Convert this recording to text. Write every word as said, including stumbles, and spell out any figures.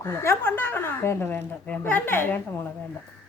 ഞാൻ കൊണ്ടാക്കണോ? വേണ്ട വേണ്ട വേണ്ട വേണ്ട മോളെ, വേണ്ട.